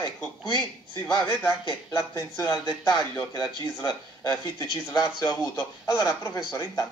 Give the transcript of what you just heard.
Ecco, qui si va, vedete anche l'attenzione al dettaglio che la CISL, FIT CISL Lazio ha avuto. Allora, professore, intanto